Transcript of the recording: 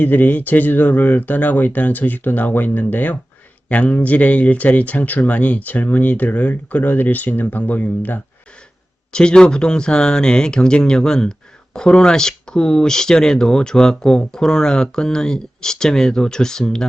이들이 제주도를 떠나고 있다는 소식도 나오고 있는데요. 양질의 일자리 창출만이 젊은이들을 끌어들일 수 있는 방법입니다. 제주도 부동산의 경쟁력은 코로나19 시절에도 좋았고 코로나가 끝난 시점에도 좋습니다.